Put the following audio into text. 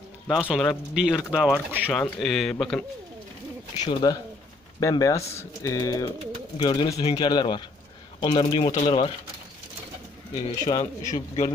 Daha sonra bir ırk daha var şu an. Bakın şurada bembeyaz gördüğünüz hünkârlar var. Onların da yumurtaları var. Şu an şu gördüğünüz